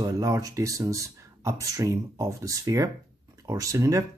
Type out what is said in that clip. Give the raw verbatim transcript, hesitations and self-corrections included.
A large distance upstream of the sphere or cylinder.